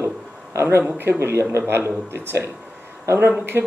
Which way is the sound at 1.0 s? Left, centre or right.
Right.